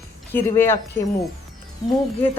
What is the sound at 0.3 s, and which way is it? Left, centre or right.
Speech, centre.